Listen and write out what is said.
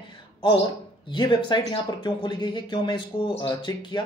और ये वेबसाइट यहाँ पर क्यों खोली गई है, क्यों मैं इसको चेक किया।